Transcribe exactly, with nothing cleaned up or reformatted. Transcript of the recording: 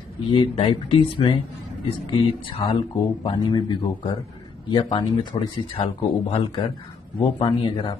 ये डायबिटीज़ में इसकी छाल को पानी में भिगोकर या पानी में थोड़ी सी छाल को उबाल कर वो पानी अगर आप।